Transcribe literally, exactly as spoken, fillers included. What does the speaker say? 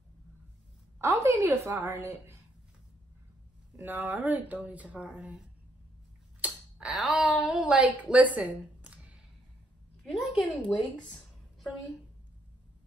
I don't think I need to flat iron it. No, I really don't need to flat iron it. I don't, like, listen. You're not getting wigs from me.